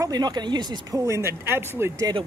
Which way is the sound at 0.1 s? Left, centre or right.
Right.